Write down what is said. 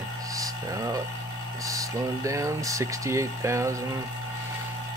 So, slowing down, 68,000.